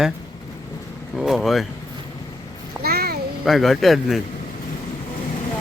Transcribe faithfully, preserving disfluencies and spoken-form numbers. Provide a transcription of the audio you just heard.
હે? ઓ હોય, કાંઈ ઘટે જ નહીં.